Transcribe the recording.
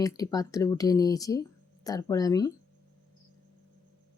একটি পাত্রে উঠিয়ে নিয়েছি। তারপরে আমি